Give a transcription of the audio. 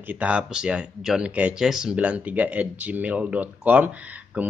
Kita hapus ya, johnkece93@gmail.com.